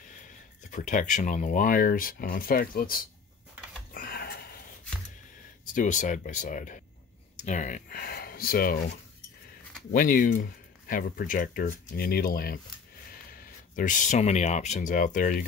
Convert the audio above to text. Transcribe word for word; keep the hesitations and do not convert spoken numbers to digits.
The protection on the wires. Oh, in fact, let's, let's do a side-by-side. All right, so when you have a projector and you need a lamp, there's so many options out there. You